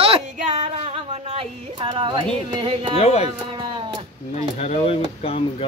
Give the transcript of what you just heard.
राम नाई हरवई में। नहीं हरवे में काम।